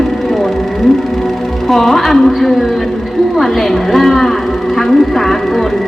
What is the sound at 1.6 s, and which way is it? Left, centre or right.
A woman's voice, centre.